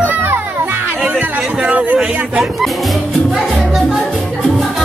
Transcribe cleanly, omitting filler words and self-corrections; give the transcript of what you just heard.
Hey, the kids are all playing.